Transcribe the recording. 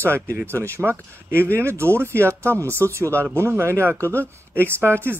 Sahipleriyle tanışmak, evlerini doğru fiyattan mı satıyorlar, bununla alakalı ekspertiz.